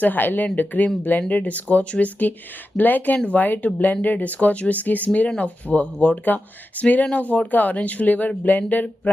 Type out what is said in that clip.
Highland Cream Blended Scotch Whisky, Black and White Blended Scotch Whisky, Smirnoff Vodka, Smirnoff Vodka Orange Flavour, Blender.